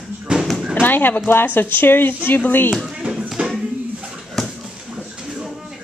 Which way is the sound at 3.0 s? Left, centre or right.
Right.